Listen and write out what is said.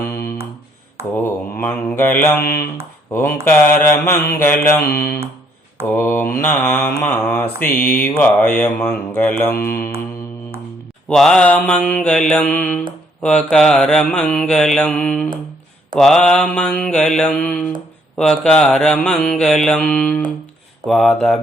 ఓం మంగళం ఓంకారమంగళం ఓం నమః శివాయ మంగళం. వామంగళం వకారమంగళం వామంగళం వకారమంగళం వాద.